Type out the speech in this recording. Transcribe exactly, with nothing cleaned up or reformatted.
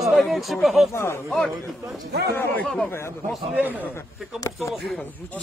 Największy pechowcy. Chodź. Losujemy. Tylko mów co losujemy.